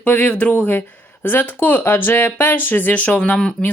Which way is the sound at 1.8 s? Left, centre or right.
Left.